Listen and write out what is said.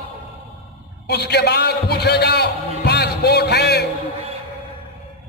उसके बाद पूछेगा पासपोर्ट है।